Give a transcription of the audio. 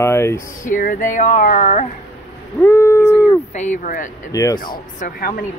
Nice. Here they are. Woo! These are your favorite. And yes. You know, so how many